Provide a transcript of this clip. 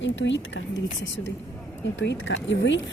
Інтуїтка, дивіться сюди. Інтуїтка, і ви.